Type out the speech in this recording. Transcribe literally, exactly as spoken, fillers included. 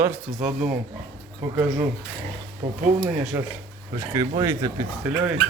Заодно вам покажу поповнення. Зараз пришкрібається, підстеляється.